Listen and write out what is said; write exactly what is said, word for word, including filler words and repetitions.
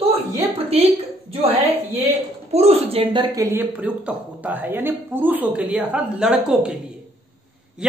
तो ये प्रतीक जो है ये पुरुष जेंडर के लिए प्रयुक्त होता है, यानी पुरुषों के लिए अर्थात लड़कों के लिए।